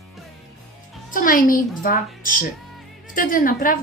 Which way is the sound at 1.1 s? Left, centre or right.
Left.